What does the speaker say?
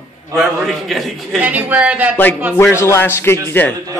Wherever we can get a gig. Anywhere that. Like, where's the last gig you did?